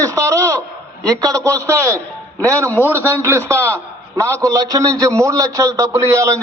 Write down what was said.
ఇస్తారు, ఇక్కడికి వస్తే నేను 3 సెంట్లు ఇస్తా, నాకు 1 లక్ష నుంచి 3 లక్షల డబ్బులు ఇవ్వాలని.